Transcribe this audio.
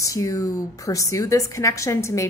to pursue this connection, to maybe